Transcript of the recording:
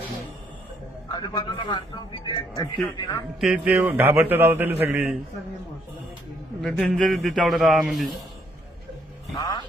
आजूबाजूला माणसं होती ते? ते ते ते घाबरतात आता त्याला सगळी. डेंजर ते तेवढं राहामध्ये. हा.